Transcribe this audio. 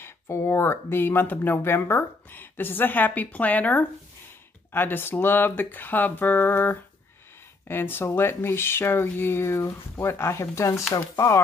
For the month of November. This is a happy planner. I just love the cover. And so let me show you what I have done so far.